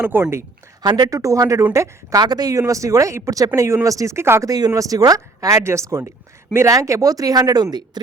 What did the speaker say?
అనుకోండి, 100 to 200 ఉంటే Kakatiya university కూడా, ఇప్పుడు చెప్పిన యూనివర్సిటీస్కి కాకతీయ యూనివర్సిటీ కూడా యాడ్ చేసుకోండి. మీ ర్యాంక్ అబోవ్ 300 ఉంది.